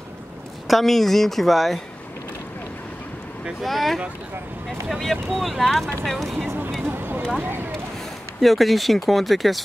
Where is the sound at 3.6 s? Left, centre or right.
Centre.